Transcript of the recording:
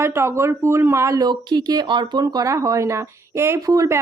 টগর ফুল মা লক্ষ্মীকে অর্পণ করা হয় না। এই ফুল।